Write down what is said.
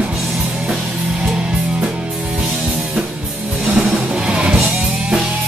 (no speech)